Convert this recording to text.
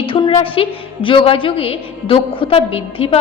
মিথুন রাশি, যোগাযোগে দক্ষতা বৃদ্ধি।